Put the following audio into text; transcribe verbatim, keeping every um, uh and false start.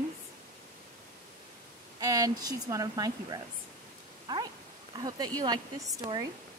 And she's one of my heroes. All right, I hope that you liked this story.